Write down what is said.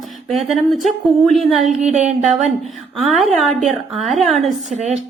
വേതനം എന്ന് വെച്ചാൽ കൂലി നൽകിയിടേണ്ടവൻ. ആരാഢ്യർ, ആരാണ് ശ്രേഷ്ഠ?